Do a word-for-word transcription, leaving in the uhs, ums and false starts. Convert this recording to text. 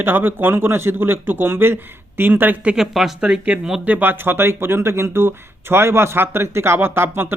যেটা হবে, কনকনে শীতগুলো একটু কমবে তিন তারিখ থেকে পাঁচ তারিখের মধ্যে বা ছ তারিখ পর্যন্ত, কিন্তু ছয় বা সাত তারিখ থেকে আবার তাপমাত্রা।